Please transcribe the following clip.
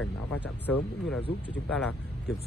Cảnh báo va chạm sớm cũng như là giúp cho chúng ta là kiểm soát.